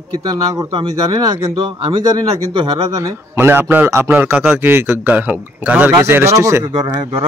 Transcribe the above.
কিতা না করতো আমি জানি না, কিন্তু আমি জানি না, কিন্তু হেরা জানে। মানে আপনার কাকা কি গাঁজার কেসে অ্যারেস্ট হয়েছে? হ্যাঁ, ধরা।